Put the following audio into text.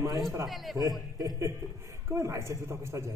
Maestra, come mai c'è tutta questa gente?